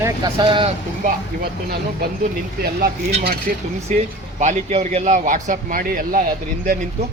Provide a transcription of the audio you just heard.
ಕಸ ತುಂಬ ಇವತ್ತು ನಾನು ಬಂದು ನಿಂತು ಎಲ್ಲ ಕ್ಲೀನ್ ಮಾಡಿಸಿ, ತುಂಬಿಸಿ, ಪಾಲಿಕೆಯವ್ರಿಗೆಲ್ಲ ವಾಟ್ಸಪ್ ಮಾಡಿ ಎಲ್ಲ ಅದ್ರ ಹಿಂದೆ ನಿಂತು.